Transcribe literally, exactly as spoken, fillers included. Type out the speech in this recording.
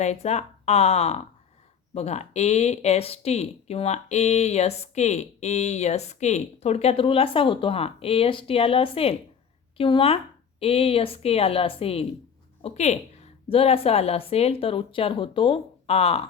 करायचा आ. बघा, A S T किंवा A S K, A S K. थोडक्यात रूल असा होतो हा, A S T आलं असेल किंवा A S K आलं असेल, ओके, जर असं आलं असेल तर उच्चार होतो आ.